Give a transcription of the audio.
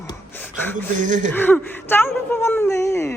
짱구인데. 짱구 뽑았는데.